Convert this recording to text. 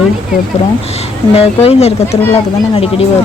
கோயிலுக்கு போகிறோம். இந்த கோயிலில் இருக்க திருவிழாவுக்கு தான் நாங்கள் அடிக்கடி வருவோம்.